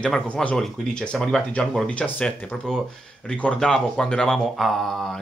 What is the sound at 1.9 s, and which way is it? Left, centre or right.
Speech, left.